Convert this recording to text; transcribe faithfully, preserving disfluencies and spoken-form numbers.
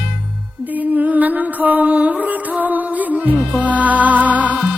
ดินนั้นคงระทมยิ่งกว่า